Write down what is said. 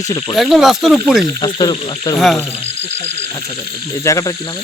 একদম রাস্তার উপরেই। রাস্তার উপরে। হ্যাঁ। আচ্ছা, এই জায়গাটার কি নাম?